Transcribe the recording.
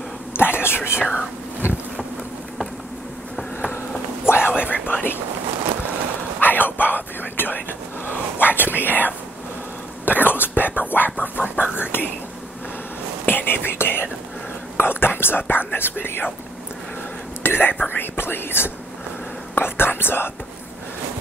That is for sure. Well, everybody, I hope all of you enjoyed watching me have the Ghost Pepper Whopper from Burger King. And if you did, go thumbs up on this video. Do that for me, please. Go thumbs up.